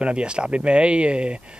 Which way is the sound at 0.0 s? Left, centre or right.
Right.